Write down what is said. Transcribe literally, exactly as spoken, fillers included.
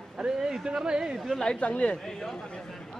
अरे इथे कर ना, ए, इकडे लाईट चांगली आहे.